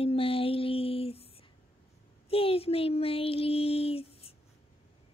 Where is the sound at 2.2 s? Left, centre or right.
Left.